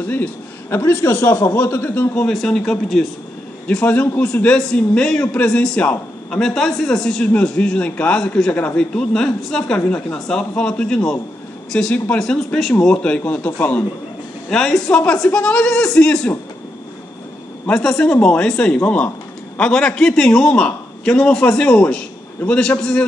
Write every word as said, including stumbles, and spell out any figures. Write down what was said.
Fazer isso. É por isso que eu sou a favor, eu estou tentando convencer a Unicamp disso, de fazer um curso desse meio presencial. A metade vocês assistem os meus vídeos lá em casa, que eu já gravei tudo, né? Não precisa ficar vindo aqui na sala para falar tudo de novo. Vocês ficam parecendo uns peixes mortos aí quando eu tô falando. E aí só participa na aula de exercício. Mas tá sendo bom, é isso aí, vamos lá. Agora aqui tem uma que eu não vou fazer hoje. Eu vou deixar para vocês.